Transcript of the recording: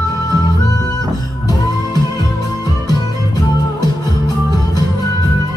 Where did it go? All of the night.